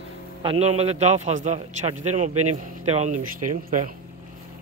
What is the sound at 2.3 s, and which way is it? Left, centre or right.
Speech, right.